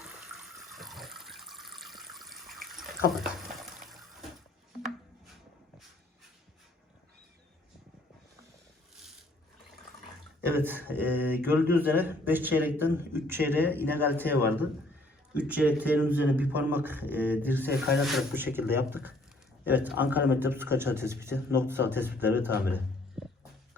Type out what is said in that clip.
Kapat. Evet, görüldüğü üzere 5 çeyrekten 3 çeyreğe ilegal T vardı. 3 çeyrek T'nin üzerine bir parmak dirseğe kaynatarak bu şekilde yaptık. Evet, Ankara Mehtap su kaçağı tespiti, noktasal tespitler ve tamiri.